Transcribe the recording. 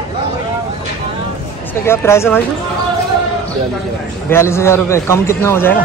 इसका क्या प्राइस है भाई? 42,000 रुपये। कम कितना हो जाएगा?